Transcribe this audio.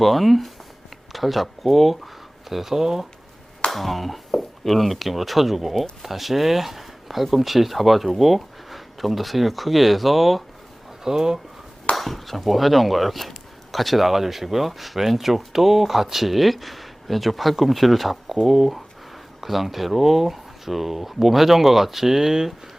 번 잘 잡고 그래서 이런 느낌으로 쳐주고 다시 팔꿈치 잡아주고 좀 더 스윙을 크게 해서 자, 몸 회전과 이렇게 같이 나가주시고요. 왼쪽도 같이 왼쪽 팔꿈치를 잡고 그 상태로 쭉 몸 회전과 같이.